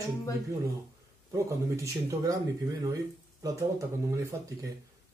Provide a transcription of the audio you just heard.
Di più no. Però quando metti 100 grammi più o meno, io l'altra volta quando me li hai fatti che.